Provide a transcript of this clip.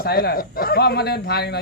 ใสเลยพอมาเดินผ่านอีกหน่อย